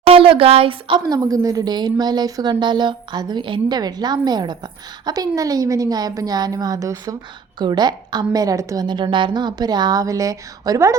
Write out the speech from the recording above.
Hello guys, അപ്പോൾ നമുക്കിന്നൊരു day in my life കണ്ടാലോ? അതും എന്റെ വീട്ടിലെ അമ്മയോടൊപ്പം. അപ്പോൾ ഇന്നലെ ഈവനിങ് ആയപ്പോൾ ഞാനും ആ ദിവസം കൂടെ അമ്മയുടെ അടുത്ത് വന്നിട്ടുണ്ടായിരുന്നു. അപ്പോൾ രാവിലെ ഒരുപാട്